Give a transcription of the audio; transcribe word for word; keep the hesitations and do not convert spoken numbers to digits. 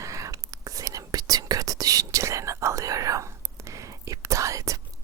Senin bütün kötü düşüncelerini alıyorum. İptal edip.